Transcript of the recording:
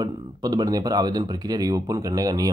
पद बढ़ने पर आवेदन प्रक्रिया रीओपन करने का नियम।